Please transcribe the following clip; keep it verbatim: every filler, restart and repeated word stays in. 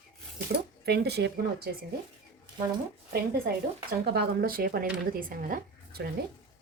ఇప్పుడు front shape కూడా వచ్చేసింది. మనము ఫ్రంట్ సైడు చంక భాగంలో షేప్ అనేది ముందు తీసాం కదా, చూడండి.